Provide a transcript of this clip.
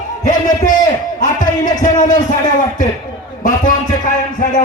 हे नेते आता इलेक्शन आल्यावर साड्या वाटते. बापू आमचे कायम साड्या.